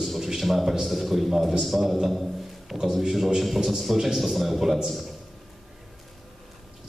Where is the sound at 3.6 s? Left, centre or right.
Centre.